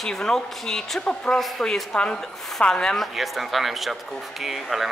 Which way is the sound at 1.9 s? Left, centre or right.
Centre.